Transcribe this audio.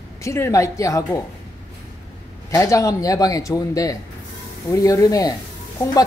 피를 맑게 하고 대장암 예방에 좋은데 우리 여름에 콩밭.